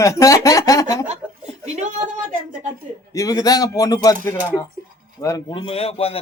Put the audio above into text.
வினோதமா தெரிஞ்ச கத்து. இவங்க தாங்க பொண்ணு பார்த்துட்டு இருக்கிறாங்க. வேற குடும்பமே உட்காந்து.